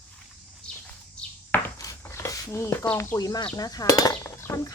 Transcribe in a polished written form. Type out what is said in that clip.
นี่กองปุ๋ยหมักนะคะ ค่อน